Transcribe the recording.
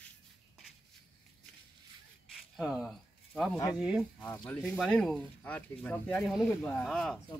हाँ, मुखिया जी। हाँ, बोली। ठीक बानी नु? हाँ, ठीक। सब तैयारी होनु गइल बा? हाँ। सब।